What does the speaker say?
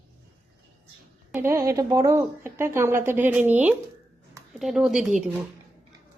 এটা বড় একটা গামলাতে ঢেলে নিয়ে এটা রোদে দিয়ে দেবো।